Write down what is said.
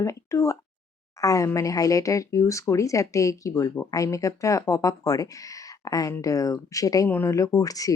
একটু মানে highlighter use করি যাতে কি বলবো, I মেকআপটা pop up করে। অ্যান্ড সেটাই মনে হলো করছি।